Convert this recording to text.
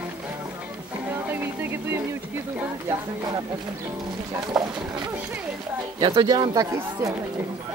Jo, tak vidíte, jak je to jemňoučký, to úplně. Já jsem to na podzim. Já to dělám taky z těchto.